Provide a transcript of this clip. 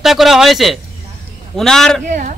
হত্যা করা হয়েছে, উনার।